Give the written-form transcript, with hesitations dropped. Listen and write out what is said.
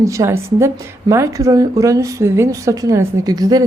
İçerisinde Merkür, Uranüs ve Venüs Satürn arasındaki güzel